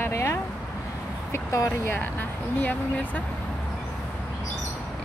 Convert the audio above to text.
Area Victoria. Nah, ini ya pemirsa.